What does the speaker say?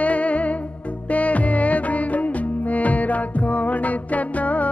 तेरे बिन मेरा कौन चन्ना।